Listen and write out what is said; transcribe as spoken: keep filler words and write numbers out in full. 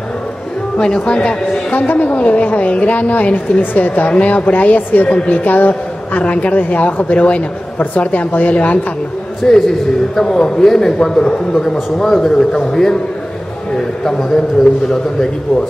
Bueno, Juanca, contame cómo lo ves a Belgrano en este inicio de torneo. Por ahí ha sido complicado arrancar desde abajo, pero bueno, por suerte han podido levantarlo. Sí, sí, sí, estamos bien en cuanto a los puntos que hemos sumado, creo que estamos bien. Eh, estamos dentro de un pelotón de equipos.